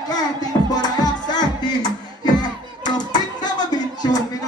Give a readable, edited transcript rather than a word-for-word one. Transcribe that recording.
Things, but I am certain. Yeah, no things ever been through. Me.